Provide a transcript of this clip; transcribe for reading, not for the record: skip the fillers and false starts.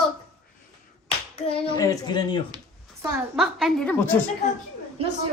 Granny Evet, Granny yok. Sonra bak ben dedim. Otur. Nasıl?